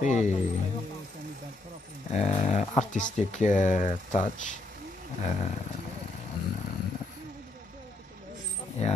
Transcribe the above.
Artistic touch.